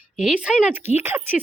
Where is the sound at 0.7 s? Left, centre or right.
Right.